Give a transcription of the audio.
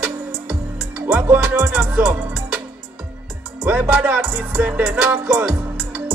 What going on here, so? Where bad artists then they knockers?